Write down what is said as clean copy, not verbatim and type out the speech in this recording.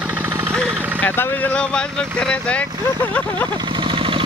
Eta bisa lepas keresek.